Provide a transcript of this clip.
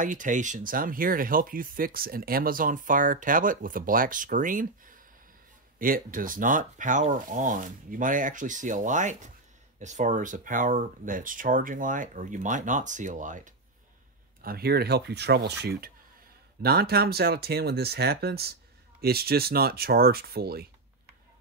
Salutations. I'm here to help you fix an Amazon Fire tablet with a black screen. It does not power on. You might actually see a light as far as a power that's charging light, or you might not see a light. I'm here to help you troubleshoot. 9 times out of 10 when this happens, it's just not charged fully.